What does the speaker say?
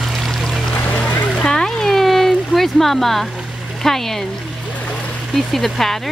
Kyan, where's Mama? Kyan, do you see the pattern?